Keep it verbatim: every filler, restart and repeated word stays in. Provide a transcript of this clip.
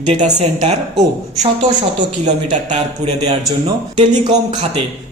Data centre ও শত শত kilometre তার পুড়ে দেওয়ার জন্য টেলিকম খাতে।